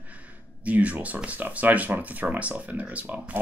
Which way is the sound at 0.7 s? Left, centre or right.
Right.